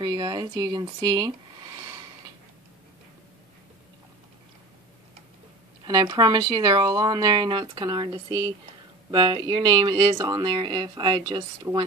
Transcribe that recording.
For you guys, you can see. And I promise you they're all on there. I know it's kind of hard to see, but your name is on there if I just went